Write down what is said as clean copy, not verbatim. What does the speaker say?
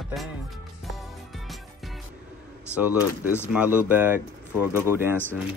Thing. So look, this is my little bag for go-go dancing.